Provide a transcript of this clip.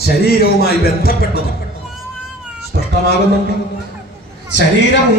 ശരീരവുമായി ബന്ധപ്പെട്ടതും. സ്പഷ്ടമാകുന്നുണ്ടോ? ശരീരം.